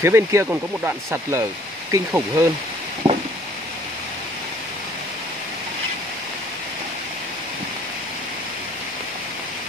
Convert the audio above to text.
Phía bên kia còn có một đoạn sạt lở kinh khủng hơn.